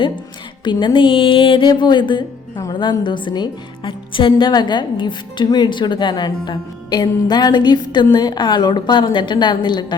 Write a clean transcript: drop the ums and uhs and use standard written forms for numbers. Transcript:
പിന്നെ നേരെ പോയത് നമ്മുടെ നന്ദൂസിന് അച്ഛന്റെ വക ഗിഫ്റ്റ് മേടിച്ചു കൊടുക്കാനാണ് കേട്ടോ. എന്താണ് ഗിഫ്റ്റ് എന്ന് ആളോട് പറഞ്ഞിട്ടുണ്ടായിരുന്നില്ല കേട്ടോ.